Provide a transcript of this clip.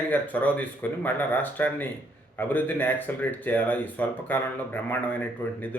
గారు చొరవ తీసుకొని మళ్ళీ రాష్ట్రాన్ని అభివృద్ధిని యాక్సలరేట్ చేయాలా, ఈ స్వల్పకాలంలో బ్రహ్మాండమైనటువంటి నిధులు.